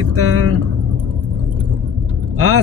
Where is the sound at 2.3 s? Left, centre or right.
Right.